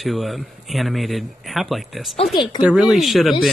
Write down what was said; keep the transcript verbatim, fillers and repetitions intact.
To an animated app like this. Okay, There really should have been.